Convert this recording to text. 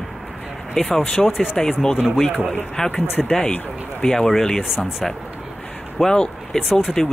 If our shortest day is more than a week away, how can today be our earliest sunset? Well, it's all to do with